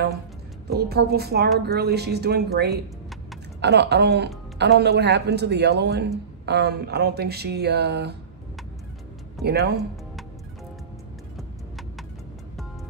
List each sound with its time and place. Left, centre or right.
0.7 s a woman's voice: right
9.4 s a woman's voice: right